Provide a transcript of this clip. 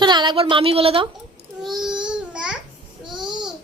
আর একবার মামি বলে দাও।